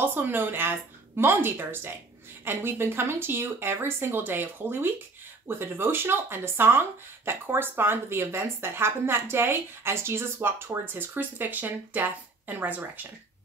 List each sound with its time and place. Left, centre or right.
0.0 s a woman's voice: right